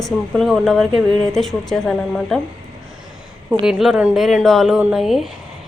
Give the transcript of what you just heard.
సింపుల్గా ఉన్న వరకే వీడియో అయితే షూట్ చేశాను అనమాట. ఇంక ఇంట్లో రెండే రెండు ఆలు ఉన్నాయి.